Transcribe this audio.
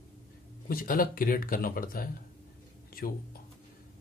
कुछ अलग क्रिएट करना पड़ता है जो।